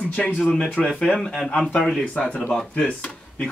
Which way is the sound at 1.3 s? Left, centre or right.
Centre.